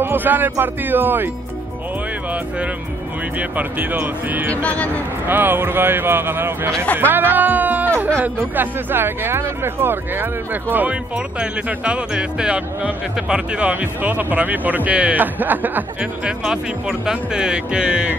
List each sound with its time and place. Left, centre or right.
0.0 s speech: right
3.3 s speech: centre
4.6 s speech: centre
5.3 s speech: right
16.3 s speech: centre